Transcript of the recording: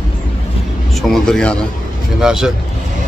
Cho'miltirgani. Endi shu.